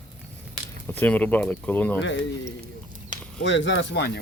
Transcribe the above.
Оцим рубали колуном. О, як зараз Ваня.